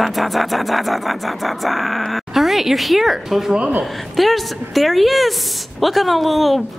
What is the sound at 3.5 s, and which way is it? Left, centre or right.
Speech, right.